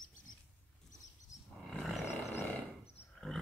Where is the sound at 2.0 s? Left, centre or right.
Left.